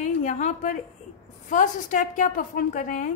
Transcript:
यहाँ पर first step क्या परफॉर्म कर रहे हैं?